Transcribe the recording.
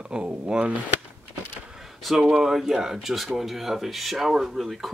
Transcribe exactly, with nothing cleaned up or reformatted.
oh one. So, uh, yeah, just going to have a shower really quick.